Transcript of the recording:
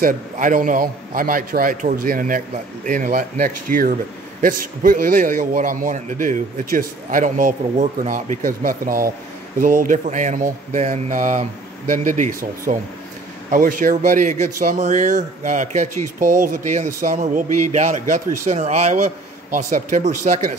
Said, I don't know. I might try it towards the end of next year, but it's completely legal what I'm wanting to do. It's just, I don't know if it'll work or not because methanol is a little different animal than the diesel. So I wish everybody a good summer here. Catch these poles at the end of the summer. We'll be down at Guthrie Center, Iowa on September 2nd at